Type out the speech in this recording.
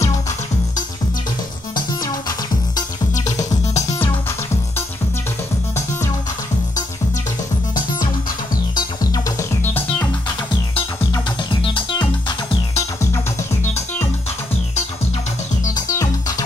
(no speech)